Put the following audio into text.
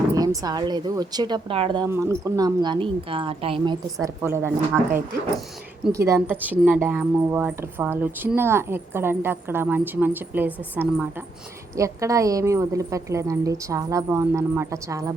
Games ఆడలేదు. వచ్చేటప్పుడు ఆడదాం అనుకున్నాం కానీ ఇంకా టైం అయితే సరిపోలేదండి మాకైతే. ఇంక ఇదంతా చిన్న dam, water fall, చిన్నగా ఎక్కడంటే అక్కడ మంచి మంచి ప్లేసెస్ అనమాట. ఎక్కడ ఏమీ వదిలిపెట్టలేదండి. చాలా బాగుందన్నమాట. చాలా.